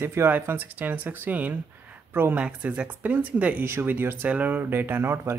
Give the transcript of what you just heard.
If your iPhone 16 and 16 Pro Max is experiencing the issue with your cellular data not working.